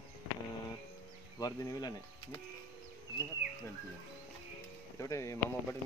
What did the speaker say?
වර්ධනය වෙලා නැහැ නේ. මෙහෙමත් වැල් තියෙනවා. එතකොට මම ඔබට.